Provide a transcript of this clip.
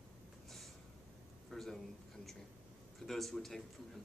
For his own country. For those who would take it from him.